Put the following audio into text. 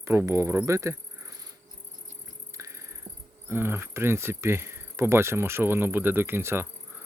Пробував робити. В принципі, побачимо, що воно буде до кінця.